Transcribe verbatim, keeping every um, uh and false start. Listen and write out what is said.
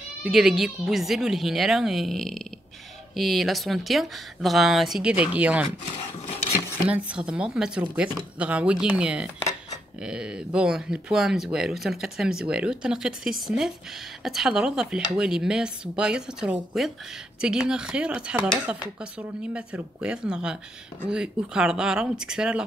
وكا ذاكي بوزل ولهينا راه اي la santé. دغا تيكا ذاكي ما نستخدمض ما ترقيض دغا وكي bon ال point مزوارو تنقيط مزوارو تنقيط في السنات تحضرض في الحوالي ما الصبايض تروقيض تاكي خير تحضرض في كاسروني ما ترقيض نغ وكارضارا وتكسر.